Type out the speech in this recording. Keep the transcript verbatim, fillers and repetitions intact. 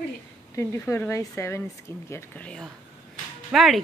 Twenty four by seven skin care करे। Very.